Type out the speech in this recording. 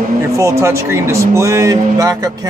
Your full touchscreen display, backup camera.